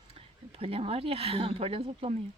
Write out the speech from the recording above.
Polen var ya, polen toplamıyor.